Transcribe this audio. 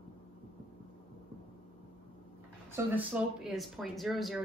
So the slope is 0.00.